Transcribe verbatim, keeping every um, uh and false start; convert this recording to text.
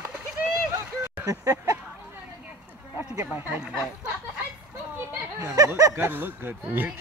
I have to get my head wet. Gotta look, gotta look good for pictures.